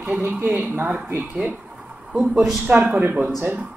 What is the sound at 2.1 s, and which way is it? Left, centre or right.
Speech, centre.